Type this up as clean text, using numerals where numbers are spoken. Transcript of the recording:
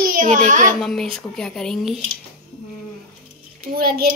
ये देखिए अब मम्मी इसको क्या करेंगी। पूरा।